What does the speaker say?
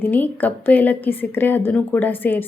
ಕಪ್ಪು ಏಲಕ್ಕಿ ಸಿಕ್ಕರೆ ಅದನ್ನು ಕೂಡ ಸೇರಿಸಿ.